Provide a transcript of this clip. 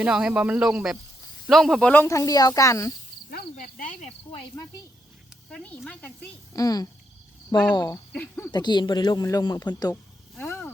พี่น้องให้บอกมันลงแบบลงพอบ่ลงทางเดียวกัน ลงแบบได้แบบกล้วยมาพี่ ตัวนี้มาจังซี่ อืม บ่ ตะกี้อินบ่ได้ลงมันลงมือฝนตก เออ